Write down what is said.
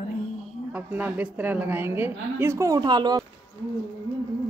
अपना बिस्तरा लगाएंगे। इसको उठा लो।